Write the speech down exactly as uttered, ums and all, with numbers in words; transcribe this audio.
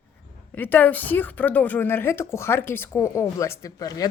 Вітаю всіх! Продовжую енергетику Харківську область тепер. Я